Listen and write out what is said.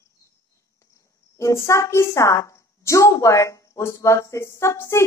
इन सब के साथ जो वर्ड उस वक्त से सबसे